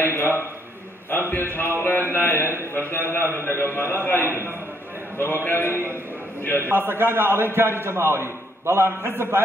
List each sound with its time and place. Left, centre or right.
0.0 s a sound: left
2.9 s a man's voice: left
6.6 s a man's voice: right